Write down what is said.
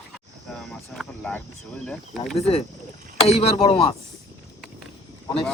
মাছের মতো লাগতেছে, বুঝলে? লাগতেছে। এইবার বড় মাছ অনেক।